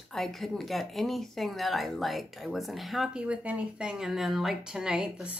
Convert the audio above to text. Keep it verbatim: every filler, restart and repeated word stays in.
I couldn't get anything that I liked. I wasn't happy with anything. And then like tonight, the